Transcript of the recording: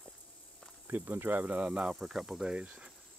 People have been driving it on now for a couple days.